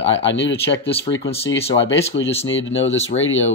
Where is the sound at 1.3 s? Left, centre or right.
Centre.